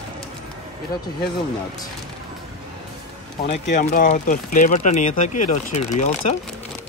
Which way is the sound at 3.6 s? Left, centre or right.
Left.